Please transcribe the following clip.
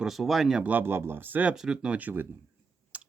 Просування, бла бла бла. Все абсолютно очевидно.